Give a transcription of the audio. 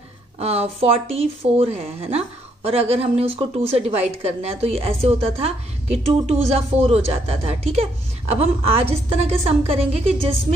44 है ना, और अगर हमने उसको 2 से डिवाइड करना है तो ये ऐसे होता था कि 2 2 ज़ा 4 हो जाता था, ठीक है। अब हम आज इस तरह के सम करेंगे कि जिसमें